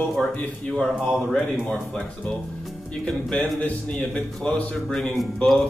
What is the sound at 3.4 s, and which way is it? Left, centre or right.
A man's voice, left.